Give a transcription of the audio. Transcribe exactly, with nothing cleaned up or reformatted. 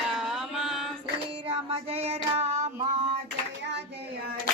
Rama. Srirama Jaya Rama Jaya Jaya.